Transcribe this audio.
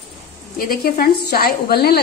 ये देखिए फ्रेंड्स, चाय उबलने लगी।